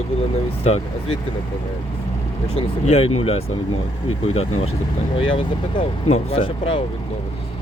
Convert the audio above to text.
Були на весіллі. Так. А звідки направляєтесь? Якщо не секрет. Я відмовляюся вам відповідати на ваше запитання. Ну, я вас запитав, Ну, все. ваше право відмовитися.